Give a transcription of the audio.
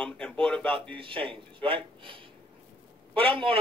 And brought about these changes, right? But I'm going